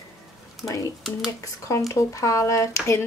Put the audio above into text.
My NYX contour palette. In